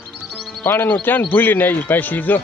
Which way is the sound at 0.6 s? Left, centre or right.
Left.